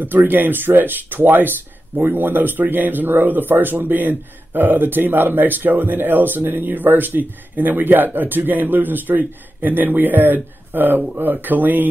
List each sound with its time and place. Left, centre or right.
0.0 s speech: right